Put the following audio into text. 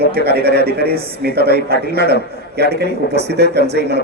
मुख्य कार्यकारी अधिकारी स्मिताताई पाटील मॅडम या ठिकाणी उपस्थित आहेत. त्यांचंही.